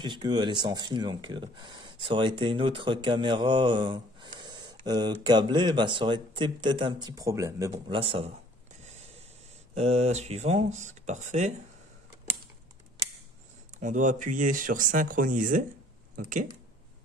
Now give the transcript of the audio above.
Puisqu'elle est sans fil, donc ça aurait été une autre caméra câblée, bah, ça aurait été peut-être un petit problème. Mais bon, là ça va. Suivant, c'est parfait. On doit appuyer sur synchroniser. Ok.